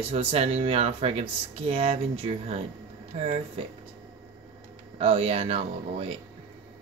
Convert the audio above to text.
So it's sending me on a friggin' scavenger hunt. Perfect. Oh yeah, now I'm overweight.